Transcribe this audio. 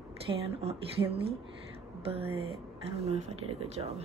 tan all evenly, but I don't know if I did a good job.